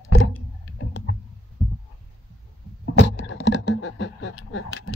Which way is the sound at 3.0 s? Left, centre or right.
Left.